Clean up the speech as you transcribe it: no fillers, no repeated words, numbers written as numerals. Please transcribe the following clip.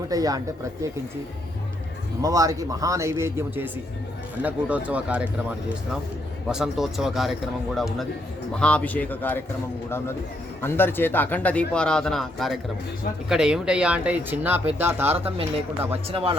ఏమిటయ్యా అంటే ప్రత్యేకించి అమ్మవారికి మహానైవేద్యం చేసి అన్నకూటోత్సవ కార్యక్రమాన్ని చేస్తున్నాం. వసంతోత్సవ కార్యక్రమం కూడా ఉన్నది, మహాభిషేక కార్యక్రమం కూడా ఉన్నది. అందరి చేత అఖండ దీపారాధన కార్యక్రమం. ఇక్కడ ఏమిటయ్యా అంటే చిన్న పెద్ద తారతమ్యం లేకుండా వచ్చిన వాళ్ళ.